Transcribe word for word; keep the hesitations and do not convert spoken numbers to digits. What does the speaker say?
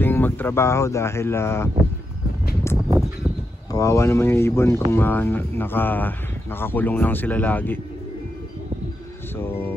Magtrabaho dahil uh, kawawa naman yung ibon kung uh, naka, nakakulong lang sila lagi. So.